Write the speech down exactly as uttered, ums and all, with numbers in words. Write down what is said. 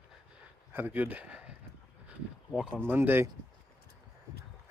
Had a good walk on Monday.